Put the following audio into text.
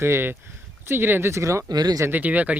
சீக்கிரம் எந்திரிச்சுக்கிறோம். வெறும் செந்தட்டிவே கடி.